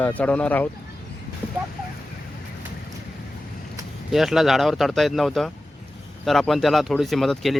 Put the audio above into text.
चढवणार आहोत. यशला झाडावर चढता येत नव्हतं, तर आपण त्याला थोडीशी मदत केली.